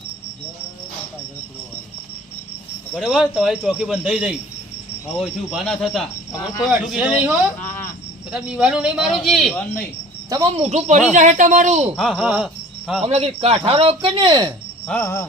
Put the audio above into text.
બરાબર, તમારી ચોકી બંધ થઈ ગઈ. હવે અહીંથી ઊભા ના થતા. તમને કોઈ અડશે નહીં હો. હા. બધા બીવાનું નહીં મારુજી. બીવાનું નહીં. તમારું મોઢું પડી જાય તમારું. હા હા હા. હમણાં કઈ કાઠારો કે ને. હા હા.